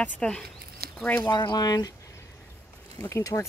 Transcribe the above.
That's the gray water line looking towards